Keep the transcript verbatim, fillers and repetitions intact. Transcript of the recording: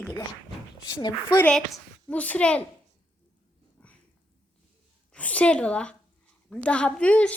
Şimdi Fred, Musrel, Muslera daha bir.